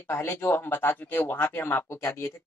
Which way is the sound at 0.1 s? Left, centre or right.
Left.